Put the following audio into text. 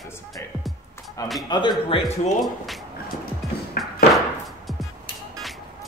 Dissipate. The other great tool